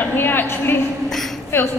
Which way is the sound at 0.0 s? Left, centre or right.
Left.